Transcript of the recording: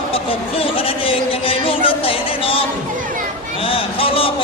ประกบคู่แค่นั้นเองยังไงลูกได้เตะแน่นอน เข้ารอบไป